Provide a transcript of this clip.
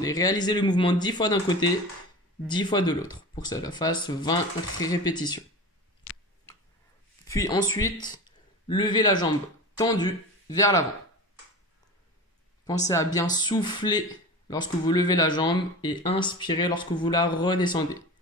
Et réalisez le mouvement 10 fois d'un côté, 10 fois de l'autre, pour que cela fasse 20 répétitions. Puis ensuite, levez la jambe tendue vers l'avant. Pensez à bien souffler lorsque vous levez la jambe et inspirez lorsque vous la redescendez.